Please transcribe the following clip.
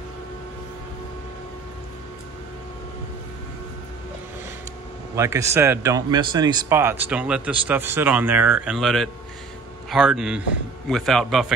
Like I said, don't miss any spots. Don't let this stuff sit on there and let it harden without buffing.